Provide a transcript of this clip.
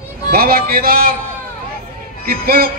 बाबा केदार की।